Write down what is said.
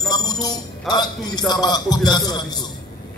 Na butu atungisa bapopulation na biso.